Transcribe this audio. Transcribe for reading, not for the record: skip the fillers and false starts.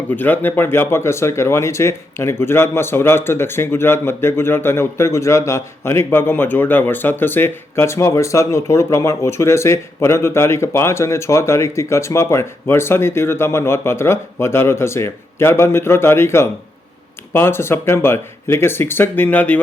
ગુજરાતને પણ વ્યાપક અસર કરવાની છે અને ગુજરાતમાં સૌરાષ્ટ્ર, દક્ષિણ ગુજરાત, મધ્ય ગુજરાત અને ઉત્તર ગુજરાતના અનેક ભાગોમાં જોરદાર વરસાદ થશે. કચ્છમાં વરસાદનું થોડું પ્રમાણ ઓછું રહેશે, પરંતુ તારીખ 5 અને 6 તારીખથી કચ્છમાં પણ વરસાદની તીવ્રતામાં નોંધપાત્ર વધારો થશે. ત્યારબાદ મિત્રો, તારીખ 5 સપ્ટેમ્બર એટલે કે શિક્ષક દિનના દિવસે.